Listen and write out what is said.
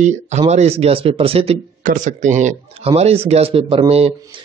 हमारे इस gas paper से कर सकते हैं। हमारे इस गैस पेपर में।